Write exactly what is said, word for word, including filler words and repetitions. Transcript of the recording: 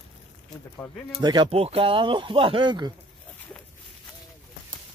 Dá pra ver mesmo. Daqui a pouco cai lá no barranco.